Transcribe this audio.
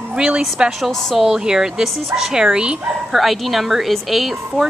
Really special soul here. This is Cherry. Her ID number is A4.